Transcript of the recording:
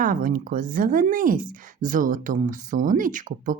Травонько, зеленись, золотому сонечку.